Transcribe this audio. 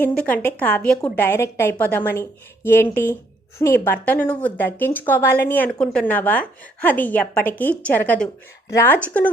ఎందుకంటే కావ్యకు డైరెక్ట్ అయిపోదామని. ఏంటి, నీ భర్తను నువ్వు దక్కించుకోవాలని అనుకుంటున్నావా? అది ఎప్పటికీ జరగదు. రాజుకు.